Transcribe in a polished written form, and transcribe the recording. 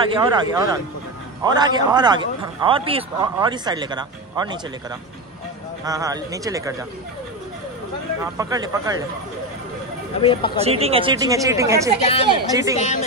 आगे और आगे और आगे और आगे और आगे और पीस और इस साइड लेकर आ, और नीचे लेकर आ। हाँ हाँ नीचे लेकर जा। हाँ पकड़ ले पकड़ ले। अबे ये पकड़। चीटिंग है चीटिंग है चीटिंग है चीटिंग।